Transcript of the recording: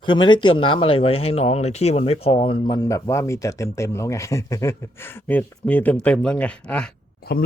คือไม่ได้เตรียมน้ำอะไรไว้ให้น้องเลยที่มันไม่พอมันแบบว่ามีแต่เต็มเต็มแล้วไง มีเต็มเต็มแล้วไงอ่ะความ